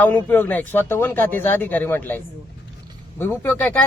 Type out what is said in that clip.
लावून उपयोग नाही. स्वतः वन खात्याचा अधिकारी म्हटलाय, मग उपयोग काय काय?